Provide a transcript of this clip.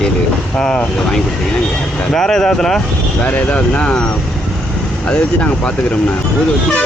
7. இதை வாங்கி கொடுத்தீங்கன்னா எங்களுக்கு கரெக்டாக. வேறு ஏதாவதுண்ணா? வேறு ஏதாவதுன்னா அதை வச்சு நாங்கள் பார்த்துக்கிறோம்ண்ணா. ஊதுவத்தி.